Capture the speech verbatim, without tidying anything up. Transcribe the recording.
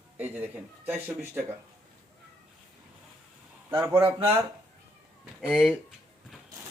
এই যে দেখেন, চারশো বিশ টাকা। তারপর আপনার এই।